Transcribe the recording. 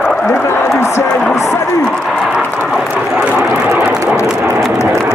Les marins du ciel vous saluent.